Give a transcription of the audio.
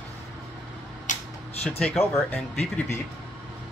Should take over and beepity beep.